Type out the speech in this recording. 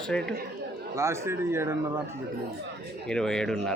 Rate? Last rate 7.5 అట్లా చెప్పినాను. 27.5.